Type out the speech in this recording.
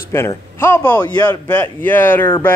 Spinner. How about Yetter?